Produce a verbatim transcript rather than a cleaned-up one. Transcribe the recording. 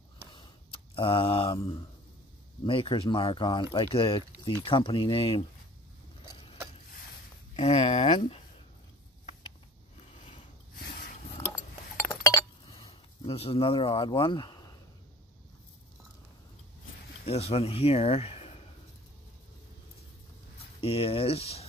um, maker's mark on it, like the, the company name. And this is another odd one. This one here is